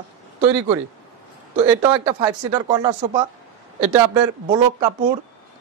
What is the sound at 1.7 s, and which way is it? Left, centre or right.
A man's voice, centre.